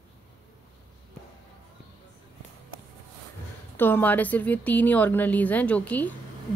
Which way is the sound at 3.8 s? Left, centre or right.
Centre.